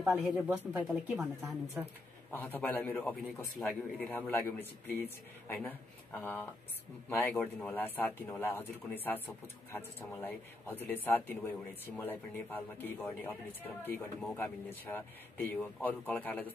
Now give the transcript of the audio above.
नेपाल हेरेर बस्नुभएकालाई के भन्न चाहनुहुन्छ? तपाईँलाई मेरो अभिनय कस्तो लाग्यो? यदि राम्रो लाग्यो भने चाहिँ प्लिज हैन माया गरिदिनु होला, साथ दिनु होला। हजुरको नै साथ सपोर्टको खाँचो छ मलाई। हजुरले साथ दिनुभयो भने चाहिँ मलाई पनि नेपालमा केही गर्ने, अभिनय क्षेत्रमा केही गर्ने मौका मिल्नेछ। त्यही हो, अरू कलाकारलाई।